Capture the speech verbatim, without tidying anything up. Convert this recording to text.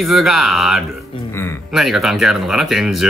がある。うん。何か関係あるのかな、拳銃。